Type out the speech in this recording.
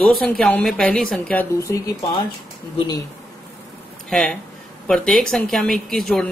दो संख्याओं में पहली संख्या दूसरी की 5 गुनी है। प्रत्येक संख्या में 21 जोड़ने।